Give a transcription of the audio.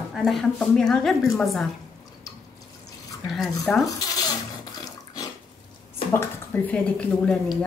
أنا حنطميها غير بالمزهر هكذا. سبقت قبل في هذيك الأولانية.